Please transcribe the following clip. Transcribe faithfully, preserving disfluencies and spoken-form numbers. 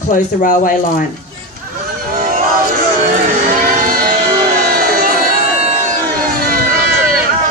Close the railway line.